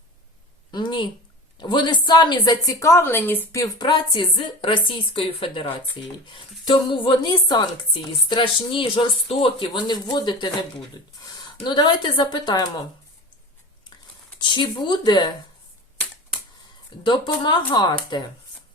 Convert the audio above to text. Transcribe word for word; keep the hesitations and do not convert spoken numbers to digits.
Ні. Вони самі зацікавлені в співпраці з Російською Федерацією. Тому вони санкції страшні, жорстокі, вони вводити не будуть. Ну, давайте запитаємо, чи буде допомагати?